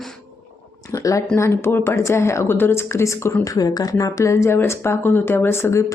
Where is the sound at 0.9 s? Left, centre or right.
Left.